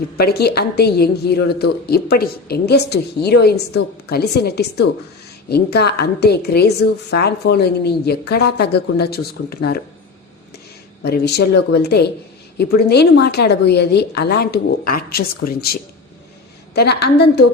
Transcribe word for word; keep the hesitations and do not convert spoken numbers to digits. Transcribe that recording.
ఇప్పటికీ అంతే యంగ్ హీరోలతో, ఇప్పటి యంగెస్ట్ హీరోయిన్స్తో కలిసి నటిస్తూ ఇంకా అంతే క్రేజు, ఫ్యాన్ ఫాలోయింగ్ని ఎక్కడా తగ్గకుండా చూసుకుంటున్నారు. మరి విషయంలోకి వెళ్తే, ఇప్పుడు నేను మాట్లాడబోయేది అలాంటి ఓ యాక్ట్రెస్ గురించి. తన అందంతో.